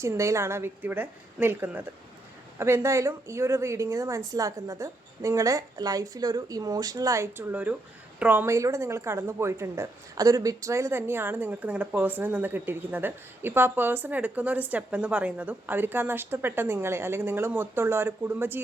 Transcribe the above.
ചിന്തയിലാണ് ആ വ്യക്തി ഇവിടെ നിൽക്കുന്നത്. അപ്പോൾ എന്തായാലും ഈ ഒരു റീഡിങ്ങിൽ മനസ്സിലാക്കുന്നത് നിങ്ങളുടെ ലൈഫിലൊരു ഇമോഷണൽ ആയിട്ടുള്ളൊരു ട്രോമയിലൂടെ നിങ്ങൾ കടന്നു പോയിട്ടുണ്ട്. അതൊരു ബിട്രയൽ തന്നെയാണ് നിങ്ങൾക്ക് നിങ്ങളുടെ പേഴ്സണിൽ നിന്ന് കിട്ടിയിരിക്കുന്നത്. ഇപ്പോൾ ആ പേഴ്സൺ എടുക്കുന്ന ഒരു സ്റ്റെപ്പ് എന്ന് പറയുന്നതും അവർക്ക് ആ നഷ്ടപ്പെട്ട നിങ്ങളെ അല്ലെങ്കിൽ നിങ്ങൾ മൊത്തമുള്ള ഒരു കുടുംബജീവിതം.